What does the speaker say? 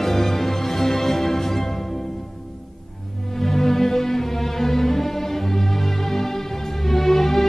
(no speech)